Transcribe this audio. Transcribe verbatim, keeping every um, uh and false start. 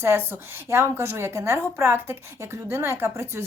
Я вам кажу, як енергопрактик, як людина, яка працює з